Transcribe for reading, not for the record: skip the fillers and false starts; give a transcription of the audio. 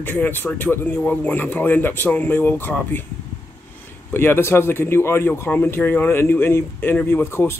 Transfer to it than the old one. I'll probably end up selling my old copy. But yeah, this has like a new audio commentary on it, a new interview with